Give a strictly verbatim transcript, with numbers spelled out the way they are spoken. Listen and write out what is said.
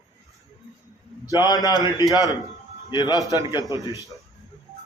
జానారెడ్డి గారు ఈ రాష్ట్రానికి ఎంతో చేసినారు.